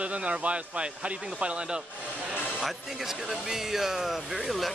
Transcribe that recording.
Than the Narvaez fight, how do you think the fight will end up? I think it's going to be very electric.